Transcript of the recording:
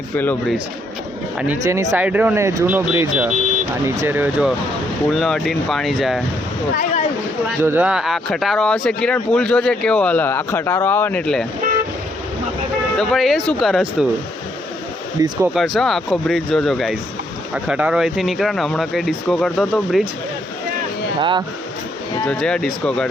પેલો બ્રિજ આ નીચેની સાઈડ રહ્યો ને, એ જૂનો બ્રિજ છે. આ નીચે રહ્યો, જો પુલને અડીને પાણી જાય. જો જો, આ ખટારો આવશે કિરણ, પુલ જોજે કેવો હલે. આ ખટારો આવે ને એટલે તો. પણ એ શું કરસ તું? ડિસ્કો કરશો? આખો બ્રિજ જોજો ગાઈઝ. આ ખટારો અહીંથી નીકળે ને, હમણાં કઈ ડિસ્કો કરતો હતો બ્રિજ. હા, જોજે, ડિસ્કો કર.